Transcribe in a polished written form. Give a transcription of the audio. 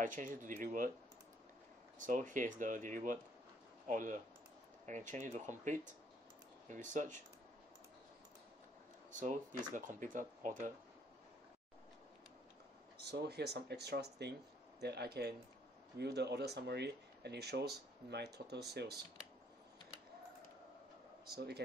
I change it to delivered. So here's the delivered order. I can change it to complete and research. So this is the completed order. So here's some extra thing that I can view the order summary, and it shows my total sales. So you can